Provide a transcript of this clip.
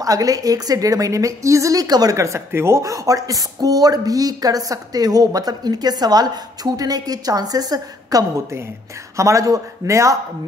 अगले 1 से 1.5 महीने में इजीली कवर कर सकते हो और स्कोर भी कर सकते हो। मतलब इनके सवाल छूटने के चांसेस कम होते हैं। हमारा जो नया